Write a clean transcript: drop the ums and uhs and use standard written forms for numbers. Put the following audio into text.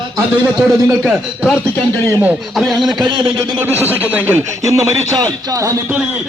ആ ദൈവത്തോട് നിങ്ങൾക്ക് പ്രാർത്ഥിക്കാൻ കഴിയുമോ? അത് അങ്ങനെ കഴിയുമെങ്കിൽ, നിങ്ങൾ വിശ്വസിക്കുന്നെങ്കിൽ, ഇന്ന് മരിച്ചാൽ ആ നിത്യതയിൽ.